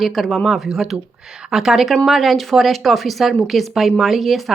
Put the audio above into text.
કરવામાં આવ્યું હતું. આ કાર્યક્રમમાં range forest officer મુકેશભાઈ માળીએ.